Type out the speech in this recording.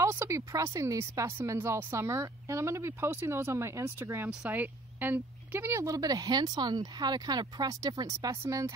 I'll also be pressing these specimens all summer, and I'm going to be posting those on my Instagram site and giving you a little bit of hints on how to kind of press different specimens.